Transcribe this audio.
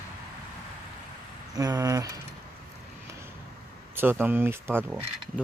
Co tam mi wpadło?